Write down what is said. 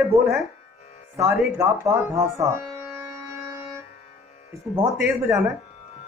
बोल है सारे गा पा धा सा। इसको बहुत तेज बजाना है।